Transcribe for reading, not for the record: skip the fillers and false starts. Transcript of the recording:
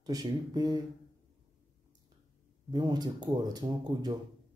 Tó ṣe wípé bí wọ́n ti kó ọ̀rọ̀ tí wọ́n kó jọ.